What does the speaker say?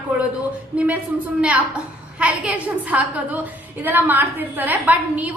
ಮಾಡ್ಕೊಳ್ಳೋದು, ನಿಮ್ಮ ಮೇಲೆ ಸುಮ್ ಸುಮ್ನೆ ಅಲಿಗೇಷನ್ಸ್ ಹಾಕೋದು, ಇದೆಲ್ಲ ಮಾಡ್ತಿರ್ತಾರೆ. ಬಟ್ ನೀವು.